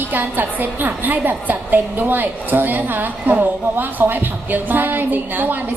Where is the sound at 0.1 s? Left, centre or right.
Right.